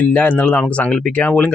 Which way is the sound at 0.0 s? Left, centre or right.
Left.